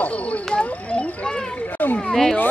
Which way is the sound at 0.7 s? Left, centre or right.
Left.